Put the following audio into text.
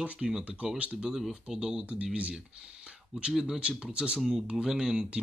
Изобщо има такова, ще бъде в по-долната дивизия. Очевидно е, че процесът на обновление на